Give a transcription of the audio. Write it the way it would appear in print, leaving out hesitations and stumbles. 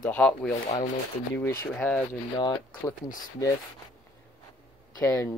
The Hot Wheel, I don't know if the new issue has or not. Clifton Smith can